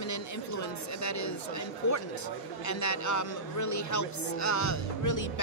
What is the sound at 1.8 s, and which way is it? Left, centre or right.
Speech, left.